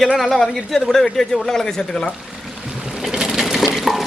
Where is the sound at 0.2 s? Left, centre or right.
Centre.